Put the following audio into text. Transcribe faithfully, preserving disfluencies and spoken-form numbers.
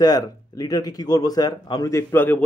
Sir লিটারকে কী করবো sir? আমি তো একটু আগে।